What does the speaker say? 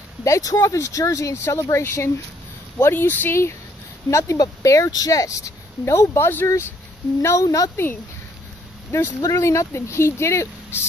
They tore off his jersey in celebration. What do you see? Nothing but bare chest. No buzzers, no nothing. There's literally nothing. He did it.